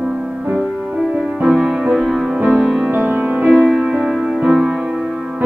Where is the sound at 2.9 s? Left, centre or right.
Right.